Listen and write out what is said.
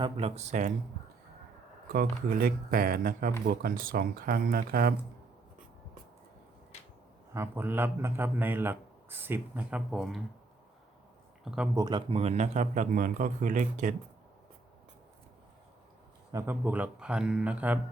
หลักแสน ก็คือเลข8นะครับ บวกกัน2ครั้งนะครับ หาผลลัพธ์นะครับในหลัก10นะครับผม แล้วก็บวกหลักหมื่นนะครับ หลักหมื่นก็คือเลข7แล้วก็บวกหลักพันนะครับ